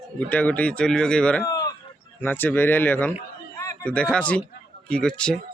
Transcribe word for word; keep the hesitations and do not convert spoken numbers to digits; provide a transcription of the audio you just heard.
গুটা গুটি চলবে এবারে, নাচে বেরিয়ে এখন। তো দেখাসি কি করছে।